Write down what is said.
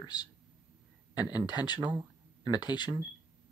An intentional imitation.